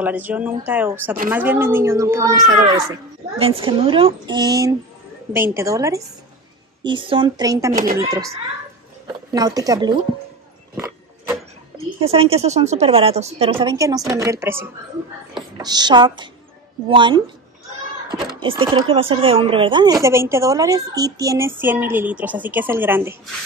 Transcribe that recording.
Yo nunca he usado, más bien mis niños nunca han usado ese. Vince Camuto en 20 dólares y son 30 mililitros. Nautica Blue. Ya saben que esos son súper baratos, pero saben que no se le mira el precio. Shock One. Este creo que va a ser de hombre, ¿verdad? Es de 20 dólares y tiene 100 mililitros, así que es el grande.